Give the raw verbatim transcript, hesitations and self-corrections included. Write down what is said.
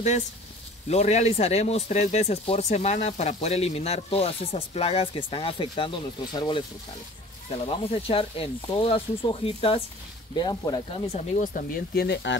Lo realizaremos tres veces por semana para poder eliminar todas esas plagas que están afectando nuestros árboles frutales. Se las vamos a echar en todas sus hojitas. Vean por acá, mis amigos, también tiene